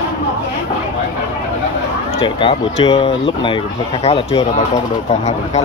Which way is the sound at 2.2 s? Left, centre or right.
Left.